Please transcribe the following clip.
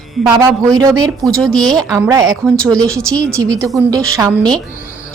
বাবা ভৈরবের পুজো দিয়ে আমরা এখন চলে এসেছি জীবিতকুণ্ডের সামনে।